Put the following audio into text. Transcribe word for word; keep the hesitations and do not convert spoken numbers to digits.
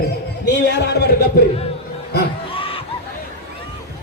ನೀವ್ ಯಾರು ಆಡ್ಬೇಡ್ರಿ, ಗಪ್ರಿ. ಹಾ.